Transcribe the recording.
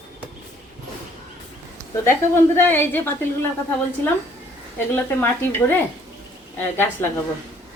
তো দেখো বন্ধুরা, এই যে পাতিলগুলোর কথা বলছিলাম, এগুলোতে মাটি ভরে গাছ লাগাবো।